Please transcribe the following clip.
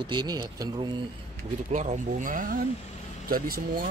Putih ini ya cenderung begitu keluar rombongan jadi semua.